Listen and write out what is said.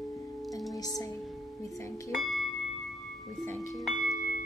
And we say, we thank you, we thank you.